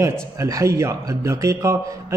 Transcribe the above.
الحية الدقيقة.